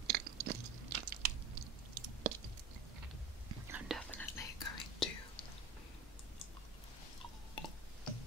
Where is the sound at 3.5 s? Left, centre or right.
Right.